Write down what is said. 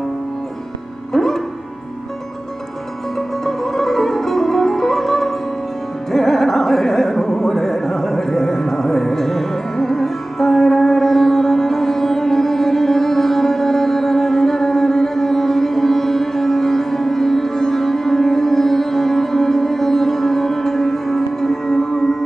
(no speech)